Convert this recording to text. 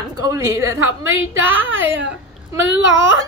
เกาหลีแต่ทำไม่ได้อะมันร้อน